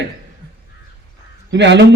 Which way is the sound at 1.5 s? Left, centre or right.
Right.